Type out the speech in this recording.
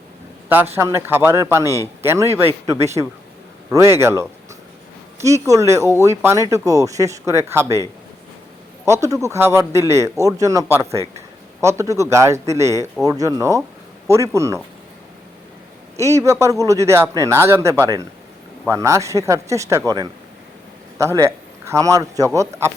তার সামনে খাবারের পানি কেনই বা একটু বেশি রয়ে গেল, কি করলে ও ওই পানিটুকু শেষ করে খাবে, কতটুকু খাবার দিলে ওর জন্য পারফেক্ট, কতটুকু ঘাস দিলে ওর জন্য পরিপূর্ণ, এই ব্যাপারগুলো যদি আপনি না জানতে পারেন বা না শেখার চেষ্টা করেন, তাহলে খামার জগৎ।